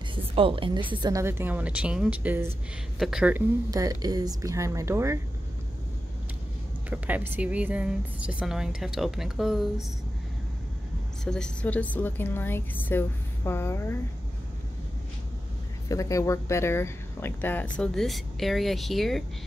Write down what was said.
This is, oh, and this is another thing I want to change is the curtain that is behind my door. For privacy reasons, it's just annoying to have to open and close. So this is what it's looking like so far. I feel like I work better like that. So this area here